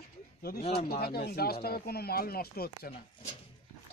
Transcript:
যদি শক্ত থাকে এবং ডাস্ট হবে, কোনো মাল নষ্ট হচ্ছে না।